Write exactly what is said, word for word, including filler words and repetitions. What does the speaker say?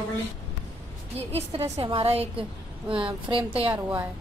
ये इस तरह से हमारा एक फ्रेम तैयार हुआ है।